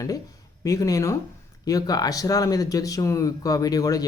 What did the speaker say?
అండి. మీకు నేను ఈ యొక్క అక్షరాల మీద జ్యోతిష్యం యొక్క వీడియో కూడా.